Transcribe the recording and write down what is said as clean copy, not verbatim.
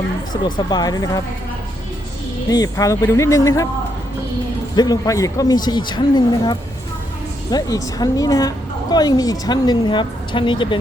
สะดวกสบายด้วยนะครับ นี่พาลงไปดูนิดนึงนะครับ ลึกลงไปอีกก็มีอีกชั้นหนึ่งนะครับ และอีกชั้นนี้นะฮะก็ยังมีอีกชั้นหนึ่งนะครับ ชั้นนี้จะเป็น